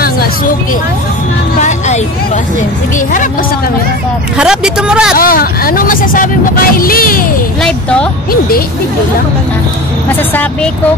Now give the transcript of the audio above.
Nga suki. Ay, basin. Sige, harap ka sa camera. Harap dito, Murat. Oh, ano masasabi mo kay Lee? Live to? Hindi, video lang. Masasabi ko.